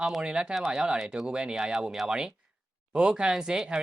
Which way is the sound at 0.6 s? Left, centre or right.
Centre.